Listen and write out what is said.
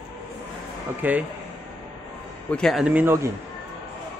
Okay, we can admin login.